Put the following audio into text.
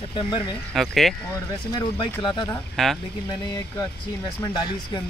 सितंबर में। ओके। और वैसे मैं रोड बाइक चलाता था, हाँ। लेकिन मैंने एक अच्छी इन्वेस्टमेंट डाली इसके अंदर।